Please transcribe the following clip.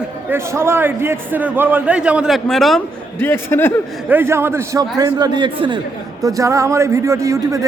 এ সবাই ডিএক্সএনের বড় বড়। এই যে আমাদের এক ম্যাডাম ডিএক্সএনের, এই যে আমাদের সব ফ্রেন্ডরা ডিএক্সএনের। তো যারা আমার এই ভিডিওটি ইউটিউবে।